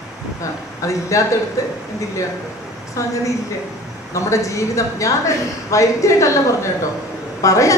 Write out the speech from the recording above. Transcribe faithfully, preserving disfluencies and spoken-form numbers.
അതാണ്. അതില്ലാത്തടത്ത് എന്തില്ല, സംഗതി ഇല്ല. നമ്മുടെ ജീവിതം, ഞാൻ വൈദ്യമായിട്ടല്ല പറഞ്ഞു കേട്ടോ, പറയാം.